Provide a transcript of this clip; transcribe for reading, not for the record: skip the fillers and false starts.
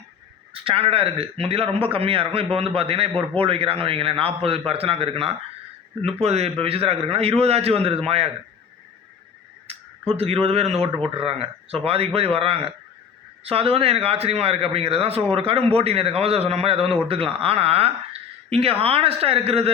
ஸ்டாண்டர்டாக இருக்குது. முந்தியெல்லாம் ரொம்ப கம்மியாக இருக்கும். இப்போ வந்து பார்த்தீங்கன்னா, இப்போ ஒரு போல் வைக்கிறாங்க வைங்களேன், 40 இப்போ அர்ச்சனாக்கு இருக்குன்னா, 30 இப்போ விசித்ராக்கு இருக்குன்னா, 20ஆச்சும் வந்துடுது மாயாக்கு. 100க்கு 20 பேர் வந்து ஓட்டு போட்டுடுறாங்க. ஸோ பாதிக்கு பாதி வர்றாங்க. ஸோ அது வந்து எனக்கு ஆச்சரியமாக இருக்குது அப்படிங்கிறது தான். ஸோ ஒரு கடும் போட்டி, நேற்று கமல் சார் சொன்ன மாதிரி அதை வந்து ஒத்துக்கலாம். ஆனால் இங்கே ஹானஸ்ட்டாக இருக்கிறது.